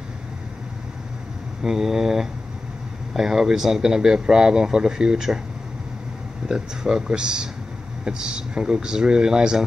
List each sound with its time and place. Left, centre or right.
1.6 s speech: centre
6.5 s speech: centre